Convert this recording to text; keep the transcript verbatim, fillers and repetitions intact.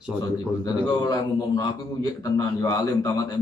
Shadiqun. Dadi kok oleh ngumumno aku iku yek tenan ya alim tamat.